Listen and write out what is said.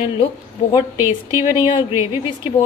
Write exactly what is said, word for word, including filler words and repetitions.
Look बहुत tasty बनी है और ग्रेवी भी इसकी बहुत।